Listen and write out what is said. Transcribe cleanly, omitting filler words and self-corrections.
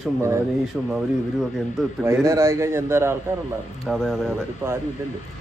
അനീഷും അവരും ഇവരും ഒക്കെ എന്ത് വൈകുന്നേരം ആയി കഴിഞ്ഞാൽ എന്തായാലും ആൾക്കാരുണ്ടായിരുന്നു. അതെ അതെ അതെ. ഇപ്പൊ ആരും ഇല്ലല്ലോ.